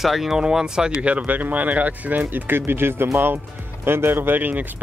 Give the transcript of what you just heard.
Sagging on one side, you had a very minor accident, it could be just the mount, and they're very inexpensive.